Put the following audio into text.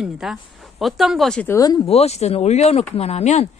어떤 것이든 무엇이든 올려놓기만 하면.